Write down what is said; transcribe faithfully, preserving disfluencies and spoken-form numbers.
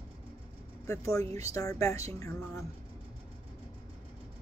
Before you start bashing her mom.